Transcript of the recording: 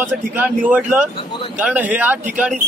ठिकाण निवडलं, कारण हे या ठिकाणी.